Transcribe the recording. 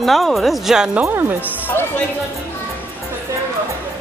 No, that's ginormous. I was waiting on you.